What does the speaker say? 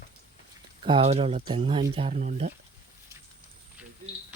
കാവലുള്ള തെങ്ങ് അഞ്ചാറെണ്ണമുണ്ട്.